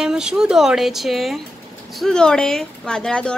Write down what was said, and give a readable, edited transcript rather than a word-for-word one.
એમાં શું દોડે છે? શું દોડે? વાદળા દોડે.